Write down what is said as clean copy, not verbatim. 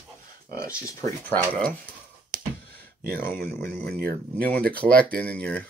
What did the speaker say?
She's pretty proud of. You know, when you're new into collecting and you're